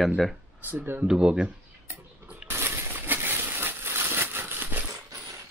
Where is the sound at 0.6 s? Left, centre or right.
Right.